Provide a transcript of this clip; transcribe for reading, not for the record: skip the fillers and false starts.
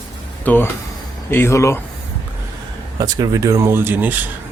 তো এই হলো আজকের ভিডিওর মূল জিনিস।